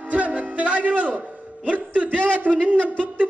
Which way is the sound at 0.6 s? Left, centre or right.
Right.